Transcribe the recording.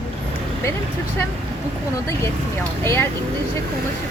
Benim Türkçem bu konuda yetmiyor. Eğer İngilizce konuşup